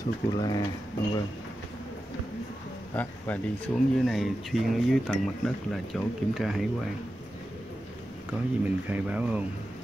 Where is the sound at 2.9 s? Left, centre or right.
Centre.